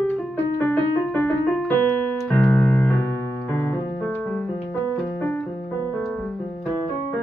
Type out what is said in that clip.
(no speech)